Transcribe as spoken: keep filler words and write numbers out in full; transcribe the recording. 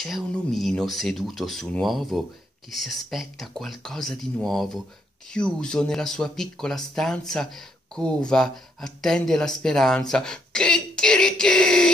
C'è un omino seduto su un uovo che si aspetta qualcosa di nuovo, chiuso nella sua piccola stanza, cova, attende la speranza. Chicchirichì!